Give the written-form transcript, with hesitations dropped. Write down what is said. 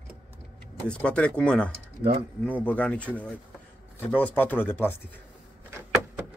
Deci scoate-le cu mâna. Da. Nu băga niciun... Trebuia o spatulă de plastic.